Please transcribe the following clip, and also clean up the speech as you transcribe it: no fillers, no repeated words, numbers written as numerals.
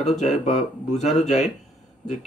যায় বা বোঝানো যায় যে।